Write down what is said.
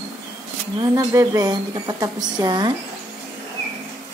Ano na, bebe? Hindi ka pa tapos yan?